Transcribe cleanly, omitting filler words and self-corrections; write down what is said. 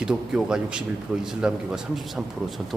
기독교가 61%, 이슬람교가 33%, 전통.